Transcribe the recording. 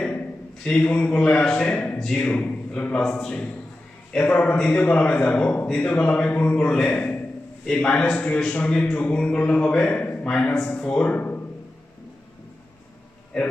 3 গুণ করলে আসে 0, তাহলে +3। এরপর আমরা দ্বিতীয় কলামে যাব। দ্বিতীয় কলামে গুণ করলে এই -2 এর সঙ্গে 2 গুণ করলে হবে -4। এরপর।